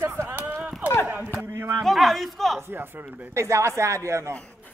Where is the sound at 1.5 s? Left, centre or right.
Right.